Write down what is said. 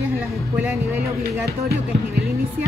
En las escuelas de nivel obligatorio, que es nivel inicial.